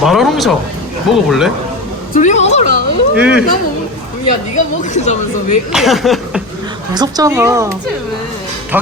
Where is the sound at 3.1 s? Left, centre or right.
Centre.